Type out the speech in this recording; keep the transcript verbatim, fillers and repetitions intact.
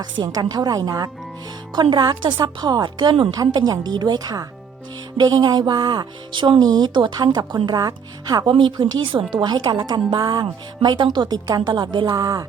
ากเสียงกันเท่าไหร่นัก คนรักจะ support เกื้อหนุนท่านเป็นอย่างดีด้วยค่ะ เรียกง่ายๆว่า ช่วงนี้ตัวท่านกับคนรัก หากว่ามีพื้นที่ส่วนตัวให้กันและกันบ้าง ไม่ต้องตัวติดกันตลอดเวลา